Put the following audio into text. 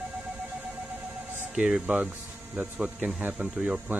Scary bugs, that's what can happen to your plant.